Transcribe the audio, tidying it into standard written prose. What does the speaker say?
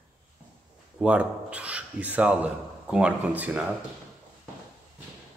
Quartos e sala com ar-condicionado.